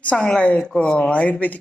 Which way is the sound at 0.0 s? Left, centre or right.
Centre.